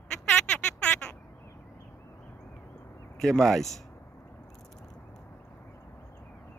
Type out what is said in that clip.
Que mais?